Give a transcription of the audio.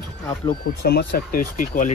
आप लोग खुद समझ सकते हो इसकी क्वालिटी।